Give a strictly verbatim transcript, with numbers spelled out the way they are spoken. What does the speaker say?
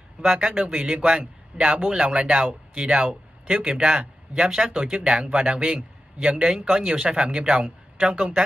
và các đơn vị liên quan đã buông lỏng lãnh đạo, chỉ đạo, thiếu kiểm tra, giám sát tổ chức đảng và đảng viên, dẫn đến có nhiều sai phạm nghiêm trọng trong công tác.